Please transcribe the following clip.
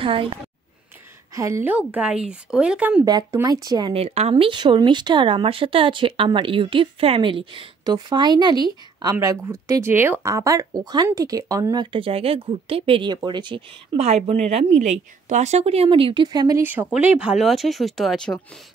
Hi hello guys, welcome back to my channel. আমি শর্মিষ্ঠা আর আমার সাথে আছে আমার ইউটিউব ফ্যামিলি। তো ফাইনালি আমরা ঘুরতে যেয়েও আবার ওখান থেকে অন্য একটা জায়গায় ঘুরতে বেরিয়ে পড়েছি ভাই বোনেরা মিলেই। তো আশা করি আমার ইউটিউব ফ্যামিলি সকলেই ভালো আছো, সুস্থ আছো।